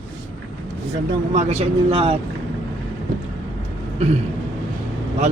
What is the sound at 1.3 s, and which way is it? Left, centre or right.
Speech, right.